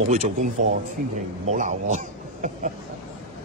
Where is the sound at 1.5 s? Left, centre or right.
Right.